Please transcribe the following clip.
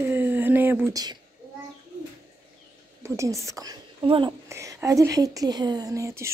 هنايا body نصكم. Voilà، عادل حيدت ليه هنايا.